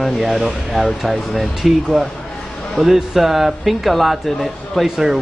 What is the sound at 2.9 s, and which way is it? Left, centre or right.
Speech, centre.